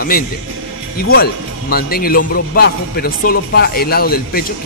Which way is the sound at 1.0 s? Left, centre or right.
Left.